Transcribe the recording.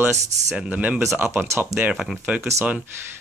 And the members are up on top there if I can focus on.